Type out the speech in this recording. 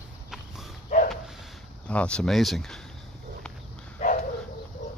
Oh, it's amazing.